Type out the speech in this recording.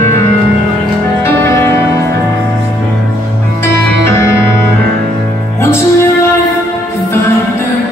Once in your life, you find her.